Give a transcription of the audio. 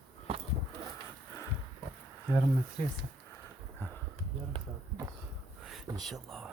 Yarım metre ise. Yarım saat. İnşallah.